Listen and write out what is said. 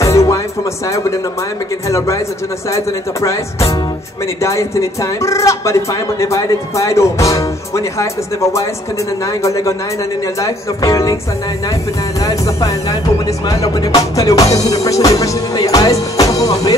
Tell you wine from a side within the mind, making hella rise and genocides and enterprise. Many die at any time, body fine but never identified. Oh my, when you hype, that's never wise. Can in a nine, go Lego nine, and in your life, no fear links and 9 9 for 9 lives. A fine line for when you smile or when you tell you what into the pressure, depression in your eyes. Come from a place.